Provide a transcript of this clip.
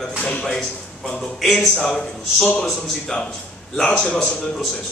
Del país, cuando él sabe que nosotros le solicitamos la observación del proceso.